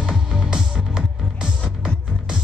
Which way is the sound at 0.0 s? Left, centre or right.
Centre.